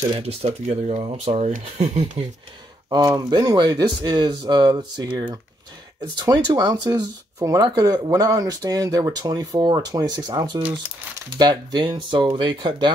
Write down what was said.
Should have had this stuff together, y'all. I'm sorry. But anyway, this is, let's see here. It's 22 ounces. From what I understand, there were 24 or 26 ounces back then. So they cut down.